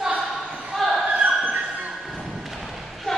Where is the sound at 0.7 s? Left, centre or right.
Centre.